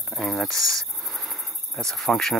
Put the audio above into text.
I mean, that's a function.